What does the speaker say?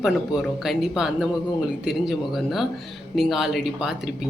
பண்ண போகிறோம். கண்டிப்பாக அந்த முகம் உங்களுக்கு தெரிஞ்ச முகம்தான், நீங்கள் ஆல்ரெடி பார்த்துருப்பீங்க.